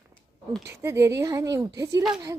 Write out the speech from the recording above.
উঠতে দেরি হয়নি, উঠেছিলাম।